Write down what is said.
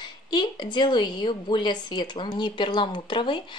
И делаю ее более светлым, не перламутровый.